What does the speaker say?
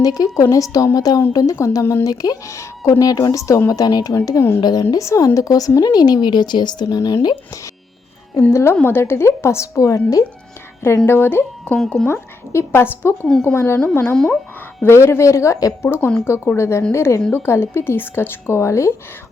కొనే స్తోమత ఉంటుంది, కొంతమందికి కొనేటువంటి స్తోమత అనేటువంటిది ఉండదండి. సో అందుకోసమని నేను ఈ వీడియో చేస్తున్నానండి. ఇందులో మొదటిది పసుపు అండి, రెండవది కుంకుమ. ఈ పసుపు కుంకుమలను మనము వేరువేరుగా ఎప్పుడు కొనుక్కోకూడదండి, రెండు కలిపి తీసుకొచ్చుకోవాలి.